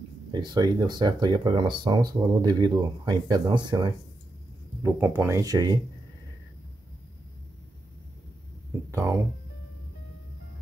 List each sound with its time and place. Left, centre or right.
0.3 s speech: centre
8.9 s speech: centre